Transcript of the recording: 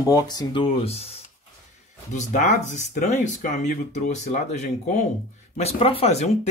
Unboxing dos dados estranhos que o amigo trouxe lá da Gencon, mas para fazer um